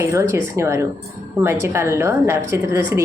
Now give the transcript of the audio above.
5 రోజులు చేసుకునేవారు. ఈ మధ్యకాలంలో నరక చతుర్దశి.